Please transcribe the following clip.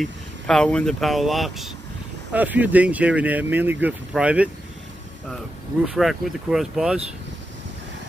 Power window, power locks. A few things here and there, mainly good for private. Roof rack with the crossbars.